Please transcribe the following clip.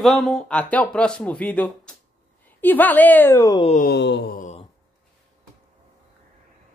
Vamos, até o próximo vídeo. E valeu!